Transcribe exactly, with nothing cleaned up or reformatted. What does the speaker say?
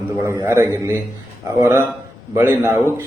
ಒಳಗೆ ಯಾರಾಗಿರಲಿ, ಅವರ ಬಳಿ ನಾವು.